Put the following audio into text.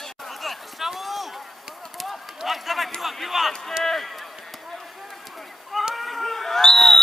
Dawaj, piła, piła!